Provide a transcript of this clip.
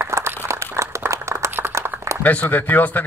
Mesude, ti ostani.